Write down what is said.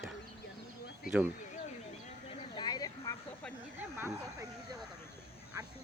জমি।